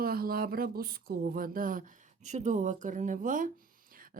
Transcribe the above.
Глабра бускова, да, чудова корнева.